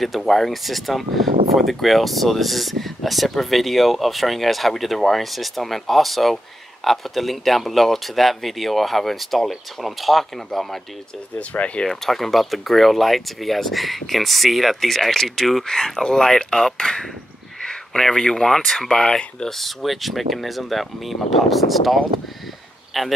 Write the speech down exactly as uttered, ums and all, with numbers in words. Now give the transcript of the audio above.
Did the wiring system for the grill. So this is a separate video of showing you guys how we did the wiring system, and also I put the link down below to that video of how to install it. What I'm talking about, my dudes, is this right here. I'm talking about the grill lights. If you guys can see that these actually do light up whenever you want by the switch mechanism that me and my pops installed. And